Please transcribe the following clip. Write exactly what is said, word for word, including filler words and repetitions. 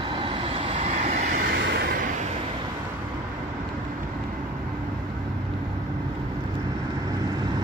(no speech)